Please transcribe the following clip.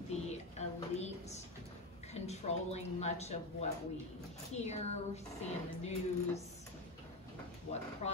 The elite controlling much of what we hear, see in the news, what